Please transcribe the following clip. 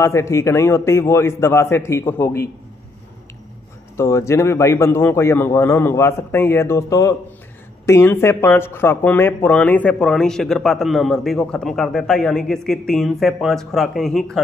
से ठीक नहीं होती, वो इस दवा से ठीक होगी। तो जिन भी भाई बंधुओं को ये मंगवाना हो मंगवा सकते हैं। ये दोस्तों 3 से 5 खुराकों में पुरानी से पुरानी शीघ्रपातन नामर्दी को ख़त्म कर देता है, यानी कि इसकी 3 से 5 खुराकें ही।